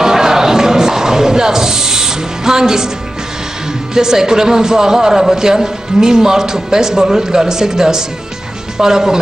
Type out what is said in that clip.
Լավ, հանգիստ։ Լսեք, ուրեմն վաղը առավոտյան մի մարդու պես բոլորդ գալիս եք դասի։ Պարապում։